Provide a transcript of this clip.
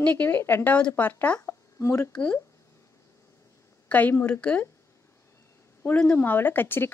இன்றைக்கி ரெண்டாவது பார்ட்டாக முறுக்கு, கை முறுக்கு, உளுந்து மாவில் கச்சிரி.